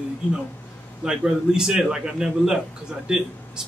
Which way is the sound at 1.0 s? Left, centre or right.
Centre.